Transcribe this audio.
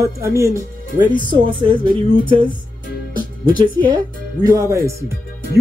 But I mean, where the source is, where the root is, which is here, we don't have an issue.